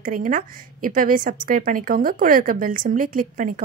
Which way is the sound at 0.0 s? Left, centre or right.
Right.